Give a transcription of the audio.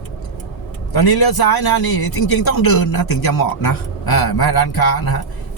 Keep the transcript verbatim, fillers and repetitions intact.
ตอนนี้เลี้ยวซ้ายนะนี่จริง ๆ ต้องเดินนะถึงจะเหมาะนะอ่าไม่ร้านค้านะฮะ